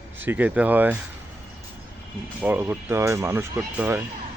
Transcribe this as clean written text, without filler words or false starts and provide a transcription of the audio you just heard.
শিখাইতে হয়, বড় করতে হয়, মানুষ করতে হয়।